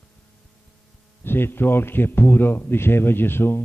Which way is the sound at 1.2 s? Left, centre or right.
Left.